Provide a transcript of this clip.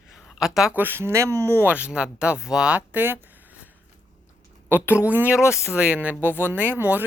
А також не можна давати отруйні рослини, бо вони можуть.